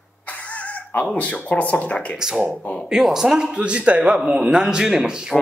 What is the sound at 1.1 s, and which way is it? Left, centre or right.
Speech, left.